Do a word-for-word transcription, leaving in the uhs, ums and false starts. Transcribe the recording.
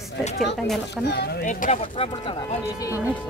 ᱪᱮᱫ ᱞᱮᱠᱟ ᱧᱮᱞᱚᱜ ᱠᱟᱱᱟ᱾ ᱱᱚᱜᱼᱚᱭ।